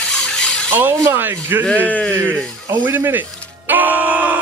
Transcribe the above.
Oh my goodness, dude. Oh, wait a minute. Oh!